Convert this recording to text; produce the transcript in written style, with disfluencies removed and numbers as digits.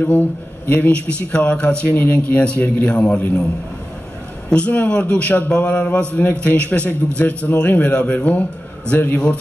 Եւ ինչպիսի քաղաքացի են իրենք իրենց երկրի համար լինում։ Ուզում եմ, որ դուք շատ բավարարված լինեք, թե ինչպես եք դուք ձեր ծնողին վերաբերվում, ձեր։